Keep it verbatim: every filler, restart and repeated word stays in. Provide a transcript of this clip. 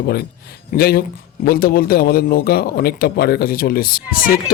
পারেন। যাই হোক, বলতে বলতে আমাদের নৌকা অনেকটা পাড়ের কাছে চলে এসেছে। সেক্টর।